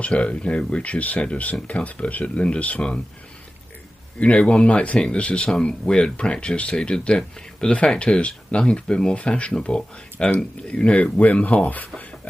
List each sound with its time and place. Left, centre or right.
0.0 s speech: left
4.2 s speech: centre